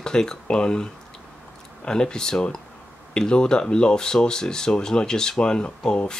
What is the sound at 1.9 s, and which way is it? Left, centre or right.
Speech, centre.